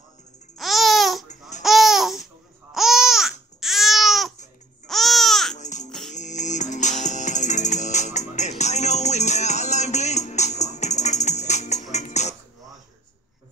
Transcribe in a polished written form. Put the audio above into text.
I know when that hotline bling.